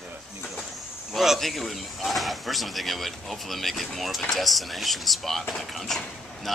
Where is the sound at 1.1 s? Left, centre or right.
Centre.